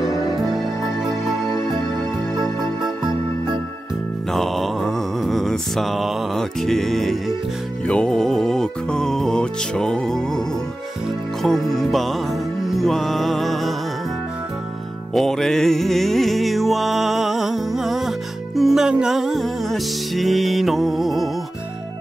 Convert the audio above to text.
情け横丁こんばんは。俺は流しの。